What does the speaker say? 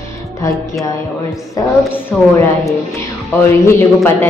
थक गया है और सब सो रहा है। और ये लोगों को पता।